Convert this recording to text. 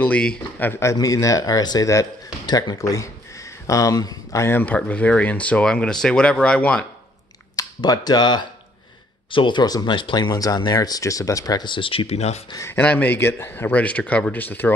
Italy. I mean that, or I say that technically. I am part Bavarian, so I'm going to say whatever I want. But so we'll throw some nice plain ones on there. It's just the best practice, is cheap enough. And I may get a register cover just to throw.